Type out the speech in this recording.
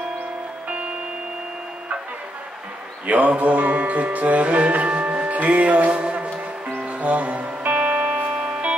여보 그때를 기억하오.